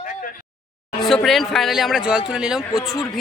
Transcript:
So friend, finally আমরা জল তুলে নিলাম। প্রচুর।